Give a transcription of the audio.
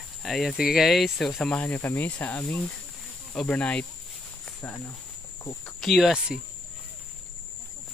Ayan, sige guys. So samahan nyo kami sa aming overnight sa ano, QSC.